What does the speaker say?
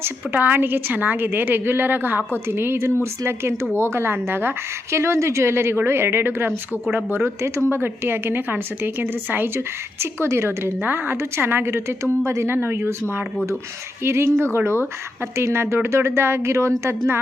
ಪುಟಾಣಿಗೆ ಚೆನ್ನಾಗಿದೆ, ರೆಗ್ಯುಲರಾಗಿ ಹಾಕೋತೀನಿ. ಇದನ್ನು ಮುರ್ಸ್ಲಕ್ಕೆ ಅಂತೂ ಹೋಗಲ್ಲ ಅಂದಾಗ ಕೆಲವೊಂದು ಜ್ಯುವೆಲರಿಗಳು 2-2 ಗ್ರಾಮ್ಸ್ಗೂ ಕೂಡ ಬರುತ್ತೆ. ತುಂಬ ಗಟ್ಟಿಯಾಗಿಯೇ ಕಾಣಿಸುತ್ತೆ, ಏಕೆಂದರೆ ಸೈಜು ಚಿಕ್ಕದಿರೋದ್ರಿಂದ ಅದು ಚೆನ್ನಾಗಿರುತ್ತೆ, ತುಂಬ ದಿನ ನಾವು ಯೂಸ್ ಮಾಡ್ಬೋದು. ಈ ರಿಂಗ್ಗಳು ಮತ್ತು ಇನ್ನು ದೊಡ್ಡ ದೊಡ್ಡದಾಗಿರುವಂಥದ್ದನ್ನ.